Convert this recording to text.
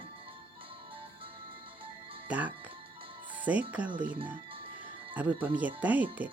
Так, це калина. А ви пам'ятаєте,